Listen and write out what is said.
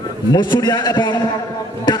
মুসুরিয়া এবং।